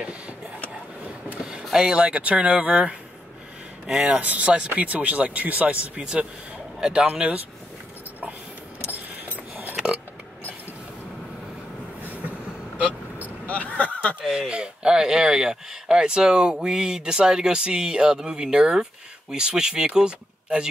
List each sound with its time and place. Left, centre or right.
1.4 s speech: centre
3.8 s speech: centre
4.2 s speech: right
9.2 s a sound: right
12.0 s train: right
13.5 s a sound: left
14.2 s speech: centre
14.5 s speech: centre